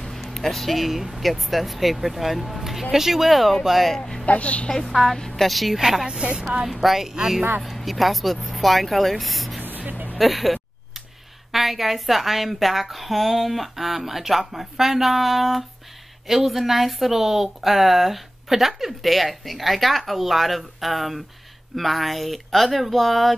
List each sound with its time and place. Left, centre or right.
0.2 s music: centre
0.7 s a woman's voice: centre
4.3 s a woman's voice: left
4.8 s a woman's voice: centre
5.8 s speech: centre
6.0 s a woman's voice: right
6.7 s a woman's voice: centre
9.6 s music: right
10.1 s a woman's voice: centre